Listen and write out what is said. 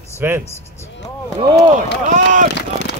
Svenskt. Bra!